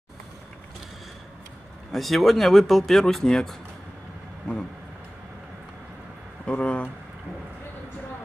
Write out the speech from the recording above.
А сегодня выпал первый снег. Вот он. Ура!